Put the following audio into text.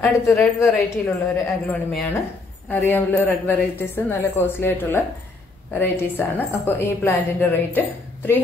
അടുത്ത റെഡ് വെറൈറ്റിയിലുള്ള ഒരു അഗ്ലോണിമയാണ്. അറിയാമല്ലോ, റെഡ് വെറൈറ്റീസ് നല്ല കോസ്റ്റ്ലി ആയിട്ടുള്ള വെറൈറ്റീസ് ആണ്. അപ്പോൾ ഈ പ്ലാന്റിന്റെ റേറ്റ് 300.